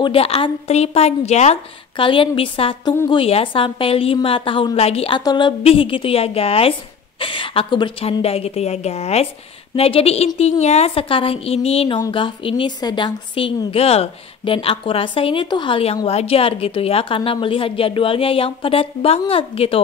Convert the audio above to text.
Udah antri panjang, kalian bisa tunggu ya sampai 5 tahun lagi atau lebih gitu ya guys. Aku bercanda gitu ya guys. Nah, jadi intinya sekarang ini Nongaf ini sedang single dan aku rasa ini tuh hal yang wajar gitu ya, karena melihat jadwalnya yang padat banget gitu.